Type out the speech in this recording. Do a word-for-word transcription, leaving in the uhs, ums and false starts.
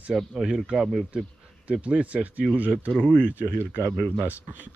Огірками в теп- теплицях, ті вже торгують огірками в нас.